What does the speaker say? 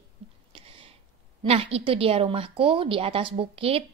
Nah, itu dia rumahku di atas bukit.